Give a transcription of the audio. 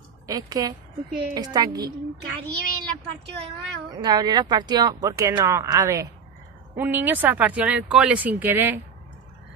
Es que está aquí. Caribe la partió de nuevo. Gabriela partió, porque no, a ver. Un niño se la partió en el cole sin querer.